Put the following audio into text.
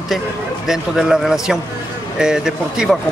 Dentro de la relación deportiva.